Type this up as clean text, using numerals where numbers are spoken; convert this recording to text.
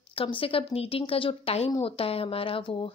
कम से कम नीटिंग का जो टाइम होता है हमारा वो।